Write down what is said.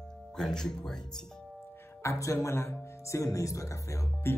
pral jwe pou Ayiti. Aktyèlman la, se youn nan istwa k ap fè anpil.